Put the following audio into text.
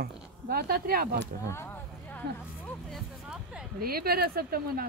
Gata treaba. Uite, hai. Liberă săptămâna.